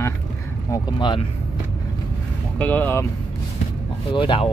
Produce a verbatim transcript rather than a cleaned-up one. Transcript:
Một cái mền, một cái gối ôm, một cái gối đầu.